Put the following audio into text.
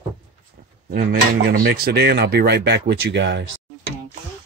And then I'm going to mix it in. I'll be right back with you guys.